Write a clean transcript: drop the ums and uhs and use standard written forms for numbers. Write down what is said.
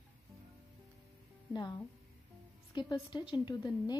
Now skip a stitch into the next.